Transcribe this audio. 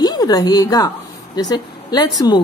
रहेगा। जैसे let's move.